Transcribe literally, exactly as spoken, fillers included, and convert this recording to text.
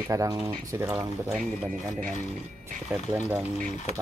Sidikalang Sidikalang Blend dibandingkan dengan Cipete Blend dan.